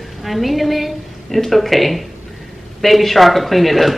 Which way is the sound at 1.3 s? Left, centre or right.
Centre.